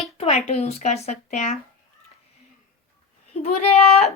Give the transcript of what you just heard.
एक tomato use कर सकते हैं। बुरा।